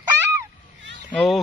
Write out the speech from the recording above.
អូ។